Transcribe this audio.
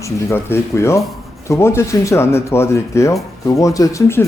준비가 되어 있고요. 두 번째 침실 안내 도와드릴게요. 두 번째 침실.